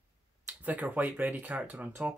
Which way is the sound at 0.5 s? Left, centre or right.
Centre.